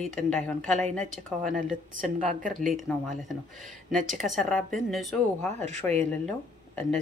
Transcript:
ሊጥ እንዳይሆን፣ ከላይ ነጭ ከሆነ ስንጋግር ሊጥ ነው ማለት ነው። ነጭ ከሰራብን ንጹህ ውሃ እርሾ የሌለው።